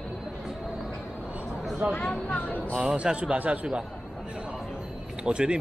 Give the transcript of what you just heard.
好，下去吧，下去吧。我决定。